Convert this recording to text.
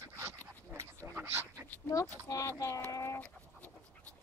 Nog verder.